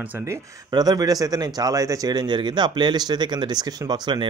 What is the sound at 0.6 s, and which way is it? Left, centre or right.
Speech, right.